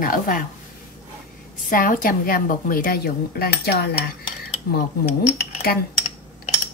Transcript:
Nở vào. 600g bột mì đa dụng, Lan cho là một muỗng canh.